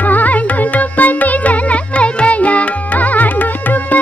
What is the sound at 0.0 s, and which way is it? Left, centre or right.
Carnatic music, left.